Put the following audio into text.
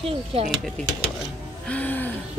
8:54.